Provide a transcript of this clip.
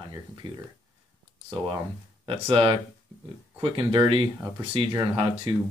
On your computer. So that's a quick and dirty procedure on how to